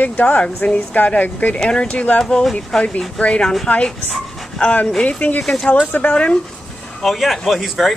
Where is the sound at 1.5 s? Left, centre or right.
Centre.